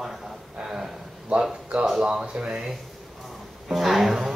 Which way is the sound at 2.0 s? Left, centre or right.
Centre.